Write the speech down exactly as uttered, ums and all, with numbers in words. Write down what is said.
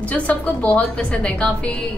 जो सबको बहुत पसंद है, काफी।